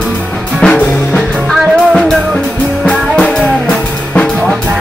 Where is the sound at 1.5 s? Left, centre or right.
Centre.